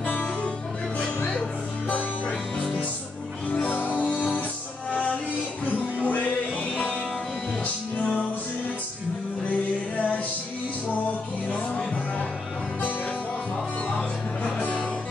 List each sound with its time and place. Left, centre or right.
0.0 s music: left
1.9 s music: left
3.7 s music: left
6.0 s music: left
9.9 s music: left
11.5 s music: left
14.4 s music: left